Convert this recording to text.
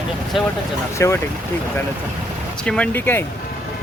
शेवटच येणार. शेवट आहे. ठीक आहे, चालेल चालेल. आज की मंडी काय?